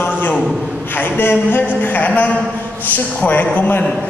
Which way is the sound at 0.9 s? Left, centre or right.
Left.